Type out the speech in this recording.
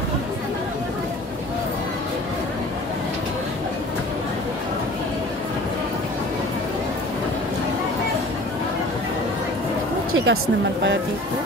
Chikas naman pala dito.